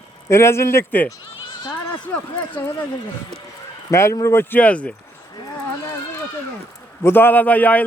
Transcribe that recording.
Rezillikti. Çaresi yok. Ne edeceksin? Rezillik. Mecbur göçeceğizdi. Hemen göçeceğiz. Bu dağlarda yayla.